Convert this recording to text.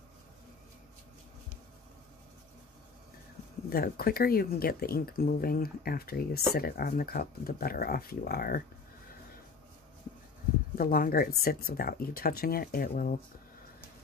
The quicker you can get the ink moving after you sit it on the cup, the better off you are. The longer it sits without you touching it, it will